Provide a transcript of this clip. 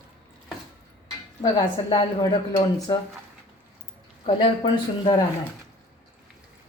बघा, असं लाल भडक लोणचं, कलर पण सुंदर आला आहे.